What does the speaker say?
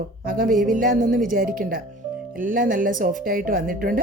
അകം വേവില്ല എന്നൊന്നും വിചാരിക്കണ്ട, എല്ലാം നല്ല സോഫ്റ്റായിട്ട് വന്നിട്ടുണ്ട്.